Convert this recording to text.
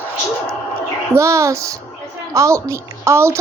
Gaz. 6.